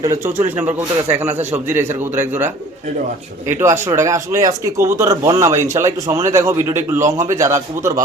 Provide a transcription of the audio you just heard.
এটা হলো 44 নম্বর কবুতর আছে, এখানে আছে সবজি রেসের কবুতর এক জোড়া। এটাও 800 টাকা। এটাও 800 টাকা। আসলে আজকে কবুতরের বন্যা ভাই, ইনশাল্লাহ একটু সময় দেখো, ভিডিওটা একটু লং হবে। যারা কবুতর।